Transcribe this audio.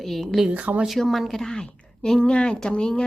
เอง หรือคำว่าเชื่อมั่นก็ได้ ง่ายๆจำง่ายๆ